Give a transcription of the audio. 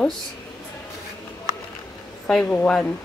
501.